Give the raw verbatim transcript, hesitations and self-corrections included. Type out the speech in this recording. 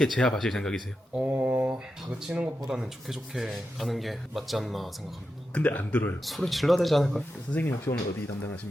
제압하실 생각이세요? 어, 다그치는 것보다는 좋게 좋게 가는 게 맞지 않나 생각합니다. 근데 안 들어요. 소리 질러야 되지 않을까요? 선생님 혹시 오늘 어디 담당하십니까?